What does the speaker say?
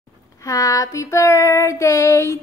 Happy birthday.